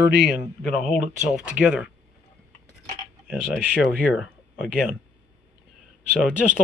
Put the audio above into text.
Sturdy and going to hold itself together, as I show here again. So just a